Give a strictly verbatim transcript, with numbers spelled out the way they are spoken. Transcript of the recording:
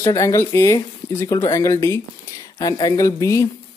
That angle A is equal to angle D and angle B.